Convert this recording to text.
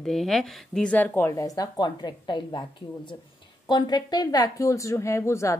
हैं, these are called as the contractile vacuoles. Contractile vacuoles जो है वो ज्यादा